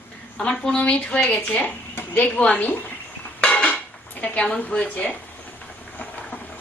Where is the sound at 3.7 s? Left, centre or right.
Left.